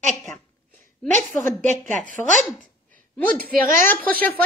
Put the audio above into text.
Akka. Ma teffeɣ-d akka, teffeɣ-d. Ma ur d-teffiɣ ara, prochaine fois.